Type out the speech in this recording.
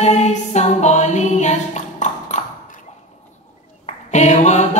São bolinhas. Eu adoro.